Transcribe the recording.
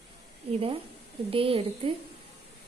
இதை இப்படியே எடுத்து.